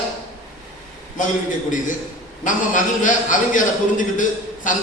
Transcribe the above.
மகிழ்விக்கக்கூடியது. நம்ம மகிழ்வை அவங்க அதை புரிஞ்சுக்கிட்டு.